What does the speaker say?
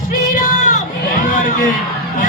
శ్రీరామ్. స్వామివారికి.